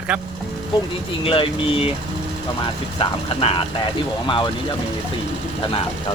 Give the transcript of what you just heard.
ครับ กุ้งจริงๆเลยมีประมาณ 13 ขนาด แต่ที่ผมเอามาวันนี้จะมี 4 ขนาดครับ